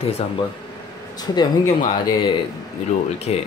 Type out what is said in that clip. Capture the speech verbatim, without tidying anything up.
상태에서 한번 최대한 횡격막 아래로 이렇게.